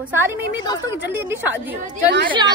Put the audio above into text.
सारी मेरी दोस्तों की जल्दी जल्दी शादी हो, जल्दी।